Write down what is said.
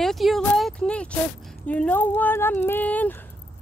If you like nature, you know what I mean.